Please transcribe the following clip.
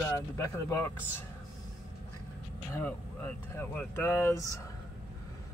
The back of the box, what it does.